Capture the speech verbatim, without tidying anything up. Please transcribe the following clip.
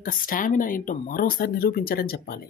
Stamina ఏంటో మరోసారి నిరూపించాడని చెప్పాలి.